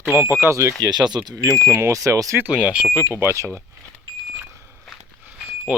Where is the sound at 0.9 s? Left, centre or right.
Right.